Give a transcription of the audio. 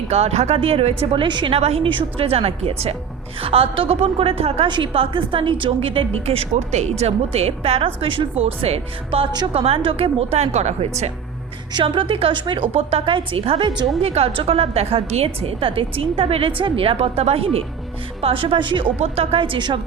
গা ঢাকা দিয়ে রয়েছে বলে সেনাবাহিনী সূত্রে জানা গিয়েছে। আত্মগোপন করে থাকা সেই পাকিস্তানি জঙ্গিদের নিকেশ করতেই জম্মুতে প্যারা স্পেশাল ফোর্সের 500 কমান্ডোকে মোতায়েন করা হয়েছে। সম্প্রতি কাশ্মীর উপত্যকায় যেভাবে জঙ্গি কার্যকলাপ দেখা গিয়েছে, তাতে চিন্তা বেড়েছে নিরাপত্তা বাহিনীর। পাশাপাশি উপত্যকায় যেসব